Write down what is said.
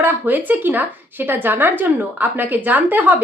হয়েছে কিনা সেটা জানার জন্য আপনাকে জানতে হবে।